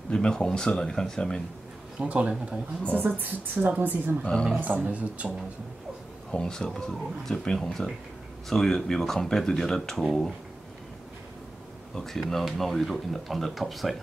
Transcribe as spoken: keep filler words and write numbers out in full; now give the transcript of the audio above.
这边红色的，你看下面。我过来睇。是是吃吃到东西是吗？敏感还是肿还是？红色不是，这边红色。So we we will compare to the other toe. Okay, now now we look in the on the top side.